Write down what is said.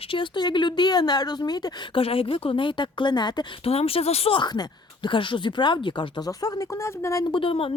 Чисто як людина, розумієте? Каже, а як ви коло неї так кленете, то нам ще засохне. Та каже, що зі правді? Кажу, та засохне, конець буде, навіть не буде.